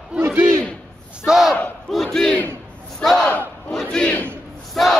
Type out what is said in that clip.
Putin! Stop Putin! Stop Putin! Stop!